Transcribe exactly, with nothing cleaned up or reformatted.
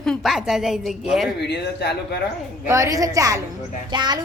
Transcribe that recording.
પાછા જાય છે ઘેર. વિડીયો તો ચાલુ કરો. કર્યું છે ચાલુ ચાલુ.